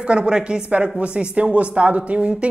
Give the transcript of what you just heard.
Ficando por aqui, espero que vocês tenham gostado, tenham entendido.